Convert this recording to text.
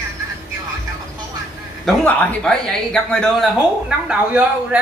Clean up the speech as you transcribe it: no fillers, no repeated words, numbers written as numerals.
Đúng rồi, bởi vậy gặp ngoài đường là hú nắm đầu vô ra.